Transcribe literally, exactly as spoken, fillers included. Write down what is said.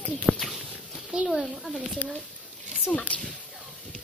Y luego apareció su madre.